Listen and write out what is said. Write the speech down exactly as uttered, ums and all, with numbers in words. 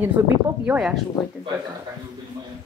Foi bem pouquinho, olha a chuva aí pra cá.